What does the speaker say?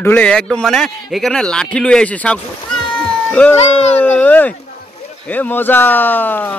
ধুলে একদম মানে সেইকাৰণে লাঠি লৈ আহিছে, চাওক। এ মজা।